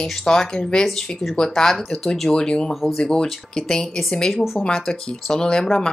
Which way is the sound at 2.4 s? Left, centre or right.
Centre.